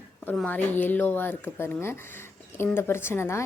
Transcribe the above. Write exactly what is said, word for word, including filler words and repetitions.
ஒரு மாதிரி எல்லோவாக இருக்குது பாருங்கள். இந்த பிரச்சனை தான்.